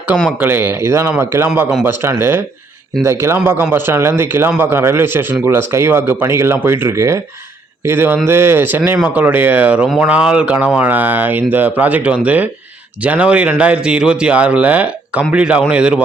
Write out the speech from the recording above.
வணக்கம் மக்களே, இதுதான் நம்ம கிளாம்பாக்கம் பஸ் ஸ்டாண்டு. இந்த கிளாம்பாக்கம் பஸ் ஸ்டாண்ட்லேருந்து கிளாம்பாக்கம் ரயில்வே ஸ்டேஷனுக்குள்ள ஸ்கை வாக்கு பணிகள்லாம் போயிட்டுருக்கு. இது வந்து சென்னை மக்களுடைய ரொம்ப நாள் கனவான இந்த ப்ராஜெக்ட் வந்து ஜனவரி 2026இல் கம்ப்ளீட் ஆகும்னு.